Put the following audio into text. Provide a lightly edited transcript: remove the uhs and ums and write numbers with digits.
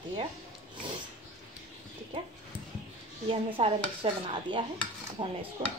दिया, ठीक है। ये हमने सारा मिक्सचर बना दिया है। अब हमें इसको।